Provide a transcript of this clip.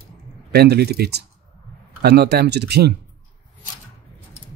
Bend a little bit, but not damage the pin.